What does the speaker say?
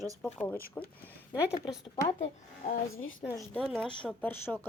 Розпаковочку. Давайте приступати, звісно ж, до нашого першого.